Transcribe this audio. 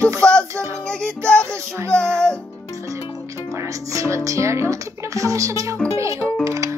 Tu fazes a minha guitarra chorar. Fazer com que ele parasse de se bater, ele tipo não ficava chateado comigo.